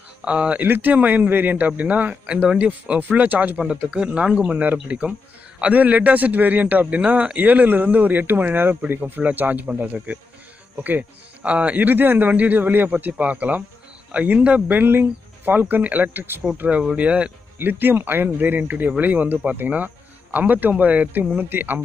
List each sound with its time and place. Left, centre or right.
0.2 s a man's voice: centre
3.6 s speech: centre
4.5 s a man's voice: right
17.6 s a man's voice: right